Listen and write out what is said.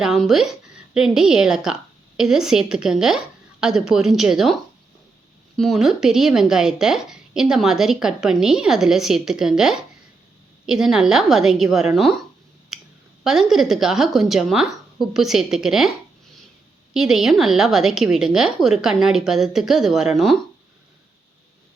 கிராம்பு, 2 ஏலக்காய் இதை சேர்த்துக்கங்க. அது பொரிஞ்சதும் 3 பெரிய வெங்காயத்தை இந்த மாதிரி கட் பண்ணி அதில் சேர்த்துக்கங்க. இது நல்லா வதங்கி வரணும். வதங்குறதுக்காக கொஞ்சமாக உப்பு சேர்த்துக்கிறேன். இதையும் நல்லா வதக்கி விடுங்க. ஒரு கண்ணாடி பதத்துக்கு அது வரணும்.